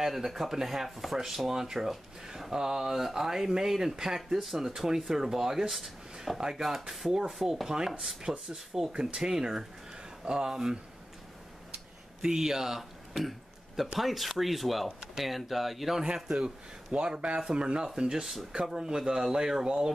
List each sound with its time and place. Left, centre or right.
0.0 s speech: centre
11.7 s throat clearing: centre
13.7 s speech: centre
16.3 s speech: centre